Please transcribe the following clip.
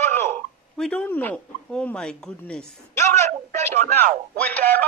Don't know. We don't know. Oh my goodness. You have invitation now with.